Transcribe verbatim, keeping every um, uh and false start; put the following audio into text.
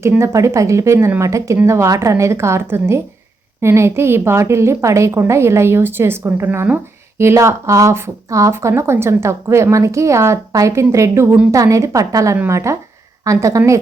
కింద పడి పగిలిపోయిందనమాట. కింద వాటర్ అనేది కారుతుంది. నేనైతే ఈ బాటిల్ని పడేయకుండా ఇలా యూజ్ చేసుకుంటున్నాను. ఇలా హాఫ్ హాఫ్ కన్నా కొంచెం తక్కువే మనకి ఆ పైపింగ్ థ్రెడ్ ఉంట అనేది పట్టాలన్నమాట. అంతకన్నా.